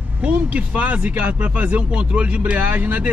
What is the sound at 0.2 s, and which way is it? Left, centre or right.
Speech, right.